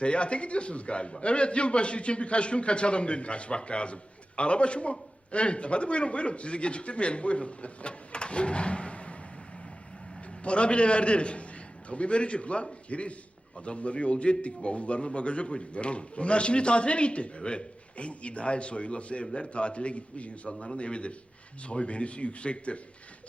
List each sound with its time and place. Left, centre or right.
0.0 s a man's voice: left
10.4 s a man's voice: left